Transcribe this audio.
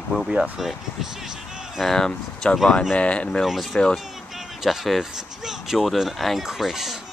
Will be up for it. Joe Ryan there in the middle of midfield, just with Jordan and Chris.